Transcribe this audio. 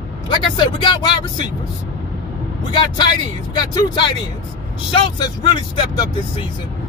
Like I said, we got wide receivers. We got tight ends. We got two tight ends. Schultz has really stepped up this season.